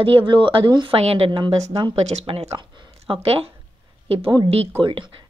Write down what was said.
அது எவ்வளோ? அதுவும் 500 நம்பர்ஸ் தான் பர்ச்சேஸ் பண்ணியிருக்கான். ஓகே, இப்போ டி கோல்டு.